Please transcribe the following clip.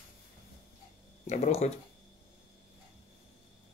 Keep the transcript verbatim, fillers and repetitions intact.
Dobrou chuť.